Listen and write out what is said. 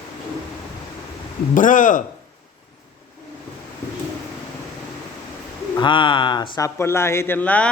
भ्र. हा, सापडला आहे त्यांना.